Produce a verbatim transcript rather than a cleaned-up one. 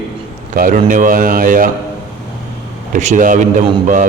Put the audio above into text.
കാരുണ്യവാനായ രക്ഷിതാവിന്റെ മുമ്പാകെ.